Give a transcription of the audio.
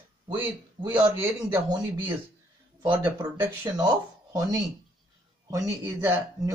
We are rearing the honey bees for the production of honey. Honey is a